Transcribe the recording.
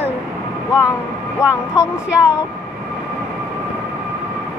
网通宵。